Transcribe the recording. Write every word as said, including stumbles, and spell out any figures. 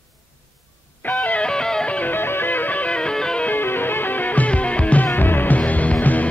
(no speech)